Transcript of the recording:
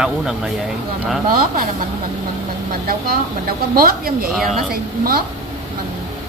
Uống nần là vậy. Rồi mình bóp là mình đâu có bóp giống vậy đâu, nó sẽ móp mình.